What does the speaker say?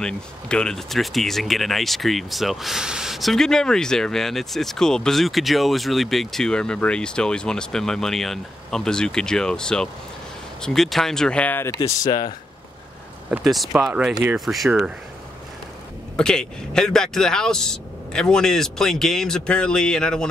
And go to the Thrifties and get an ice cream. So some good memories there, man. It's cool. Bazooka Joe was really big too. I remember I used to always want to spend my money on Bazooka Joe. So some good times were had at this spot right here for sure. Okay, headed back to the house. Everyone is playing games apparently, and I don't want